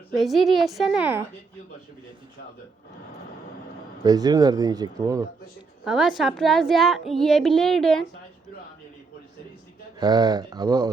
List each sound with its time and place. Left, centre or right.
0.2 s a woman's voice: centre
4.0 s speech: centre
5.8 s a woman's voice: centre
10.0 s speech: centre